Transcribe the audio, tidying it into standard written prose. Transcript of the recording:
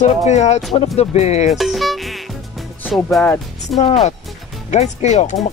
Sarap kaya, it's one of the best. It's so bad. It's not. Guys, kayo, kung